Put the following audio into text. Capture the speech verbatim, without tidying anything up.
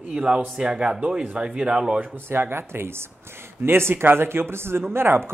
E lá o C H dois vai virar, lógico, C H três. Nesse caso aqui eu preciso enumerar, porque